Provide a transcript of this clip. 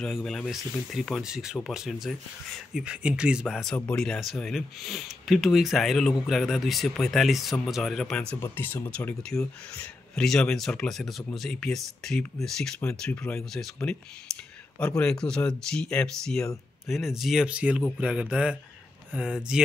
रहेको बेलामा यसले पनि 3.64% चाहिँ इन्क्रिज भएको छ, बढिरहेछ, होइन। 52 विक्स हाई र लोको कुरा गर्दा 245सम्म झरेर 532सम्म चढेको थियो। Reserve and surplus हेर्न सक्नुहुन्छ, इपिएस 6.34 रहेको छ यसको पनि। अर्को रहेको छ जिएफसिएल, होइन। जिएफसिएलको कुरा गर्दा।